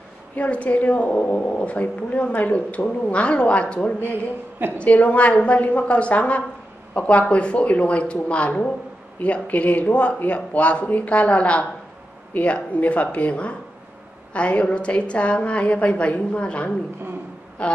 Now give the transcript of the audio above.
Ia o le tele o faipule o mai loa i totonu galo atoa le mea lea. Seiloga e uma le 5 tausaga faatoa toe foi i lona itumalo. Ia, ou te le iloa, ia, po o a foi ni tala o le a, ia, i mea faapena. Ae o lota ita lava ia vaivaiga Lagi.